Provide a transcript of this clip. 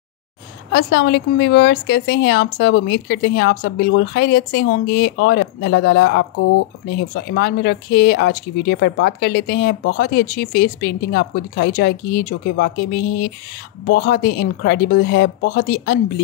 अस्सलाम वालेकुम व्यूअर्स, कैसे हैं आप सब? उम्मीद करते हैं आप सब बिल्कुल खैरियत से होंगे और अल्लाह ताला आपको अपने हिफ्ज़ व ईमान में रखे। आज की वीडियो पर बात कर लेते हैं। बहुत ही अच्छी फेस पेंटिंग आपको दिखाई जाएगी जो कि वाकई में ही बहुत ही इनक्रेडिबल है, बहुत ही।